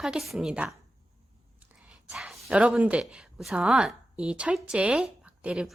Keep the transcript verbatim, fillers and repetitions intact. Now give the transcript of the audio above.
하겠습니다. 자, 여러분들 우선 이 철제 막대를